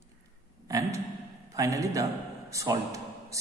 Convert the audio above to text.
And finally the salt.